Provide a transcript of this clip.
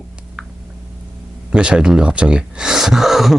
왜 잘 눌려 갑자기?